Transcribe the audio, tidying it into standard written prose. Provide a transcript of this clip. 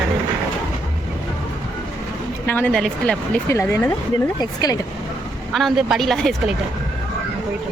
நாங்கள் வந்து இந்த லிஃப்ட்டில், லிஃப்ட் இல்லை, அது என்னது, இது என்னது, எஸ்கலேட்டர். ஆனால் வந்து படி இல்லாத எஸ்கலேட்டர் போயிட்டு.